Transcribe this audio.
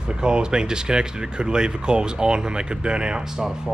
The coils being disconnected, it could leave the coils on and they could burn out, start a fire.